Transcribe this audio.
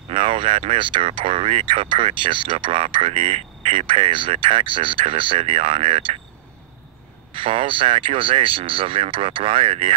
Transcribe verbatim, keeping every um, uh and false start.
Now that Mister Porreca purchased the property, he pays the taxes to the city on it. False accusations of impropriety.